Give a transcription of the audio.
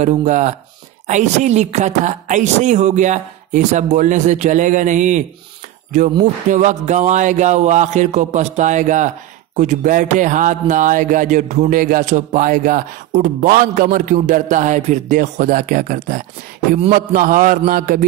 करूंगा, ऐसे ही लिखा था, ऐसे ही हो गया। ये सब बोलने से चलेगा नहीं। जो मुफ्त में वक्त गंवाएगा वो आखिर को पछताएगा। कुछ बैठे हाथ ना आएगा, जो ढूंढेगा सो पाएगा। उठ बांध कमर क्यों डरता है, फिर देख खुदा क्या करता है। हिम्मत ना हारना कभी।